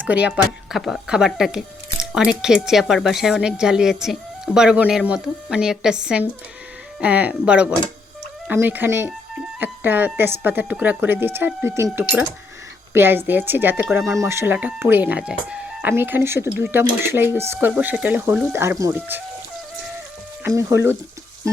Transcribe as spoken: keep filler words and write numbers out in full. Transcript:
করি আপার খাবারটাকে। অনেক খেয়েছি আপার বাসায়, অনেক জ্বালিয়েছি, বড় বোনের মতো, মানে একটা সেম বড় বোন। আমি এখানে একটা তেজপাতা টুকরা করে দিয়েছি আর দুই তিন টুকরা পেঁয়াজ দিয়েছি, যাতে করে আমার মশলাটা পুড়ে না যায়। আমি এখানে শুধু দুইটা মশলা ইউজ করব, সেটা হলো হলুদ আর মরিচ। আমি হলুদ।